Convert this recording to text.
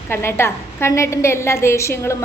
കണ്ണേട്ടാ, കണ്ണേട്ടന്റെ എല്ലാ ദേഷ്യങ്ങളും